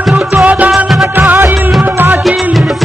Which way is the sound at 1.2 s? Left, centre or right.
Right.